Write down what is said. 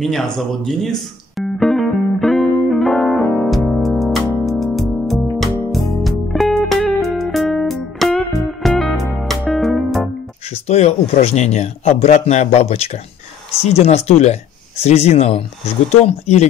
Меня зовут Денис. Шестое упражнение. Обратная бабочка. Сидя на стуле с резиновым жгутом или